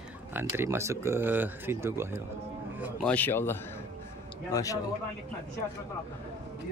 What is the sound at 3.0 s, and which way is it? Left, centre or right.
Speech, centre.